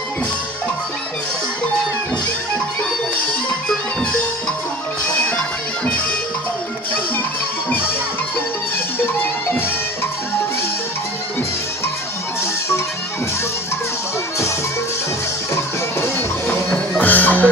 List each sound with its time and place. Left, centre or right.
5.0 s music: centre
15.5 s music: left
17.0 s music: left